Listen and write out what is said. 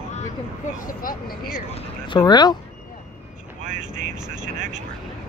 You can push the button to hear. For real? Yeah. So why is Dave such an expert?